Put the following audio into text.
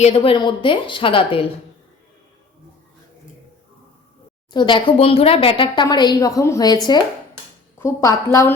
দিয়ে দেবো এর মধ্যে সাদা তেল। তো দেখো বন্ধুরা, ব্যাটারটা আমার এই রকম হয়েছে, খুব পাতলাও না।